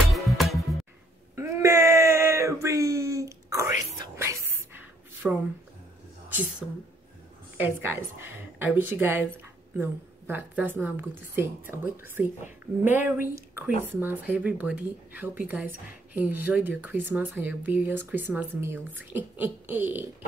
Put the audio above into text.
Merry Christmas from Chisom. Yes, guys, I wish you guys, no, that's not how I'm going to say it. I'm going to say Merry Christmas, everybody. Hope you guys enjoyed your Christmas and your various Christmas meals.